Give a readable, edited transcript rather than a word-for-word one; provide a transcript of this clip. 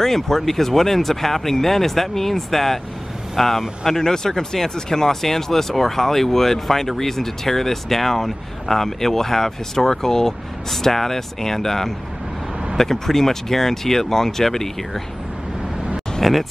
Very important, because what ends up happening then is that means that under no circumstances can Los Angeles or Hollywood find a reason to tear this down. It will have historical status, and that can pretty much guarantee it longevity here. And it